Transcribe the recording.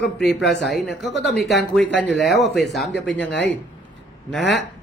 รัฐมนตรีปราศัยเนี่ยเขาก็ต้องมีการคุยกันอยู่แล้วว่าเฟส3จะเป็นยังไง นะฮะ